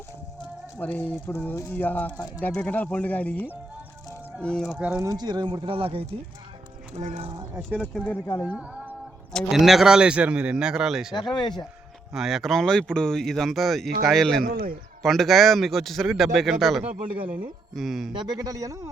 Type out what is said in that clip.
మరి ఇప్పుడు ఈ 70 క్వింటాల పండుగాయలు ఇవి. ఈ ఒక 20 నుంచి 23 క్వింటాల దాకా అయితే మళ్ళీ ఎస్ఏలో కింద కాయలు అయ్యి. ఎన్ని ఎకరాలు వేసారు మీరు? ఎన్ని ఎకరాలు వేసారు? ఎకరం వేసా. ఎకరంలో ఇప్పుడు ఇదంతా ఈ కాయలు నేను ఎకరంలో పండుకాయ మీకు వచ్చేసరికి 70 క్వింటాలు. పండుగాయలు 70 క్వింటాలు ఇయ్యను.